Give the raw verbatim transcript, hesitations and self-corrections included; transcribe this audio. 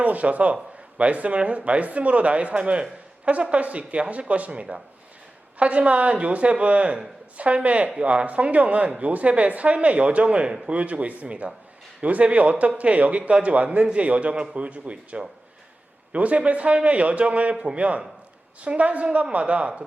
주셔서 말씀을 말씀으로 나의 삶을 해석할 수 있게 하실 것입니다. 하지만 요셉은 삶의 아, 성경은 요셉의 삶의 여정을 보여주고 있습니다. 요셉이 어떻게 여기까지 왔는지의 여정을 보여주고 있죠. 요셉의 삶의 여정을 보면 순간순간마다 그